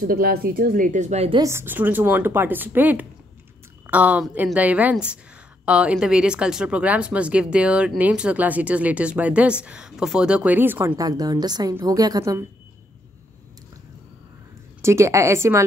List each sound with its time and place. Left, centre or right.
0.0 s a woman's voice: right
1.4 s a woman's voice: centre
14.8 s speech: centre